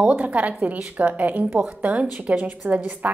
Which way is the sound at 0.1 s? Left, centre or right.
Right.